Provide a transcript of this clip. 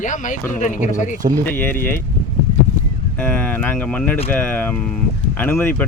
ஏரியை நாங்கள் மண்ணெடுக்க அனுமதி.